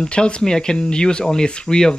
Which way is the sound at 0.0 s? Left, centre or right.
Centre.